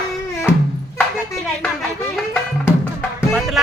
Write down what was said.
గట్టిగా అయిందమ్మా ఇది.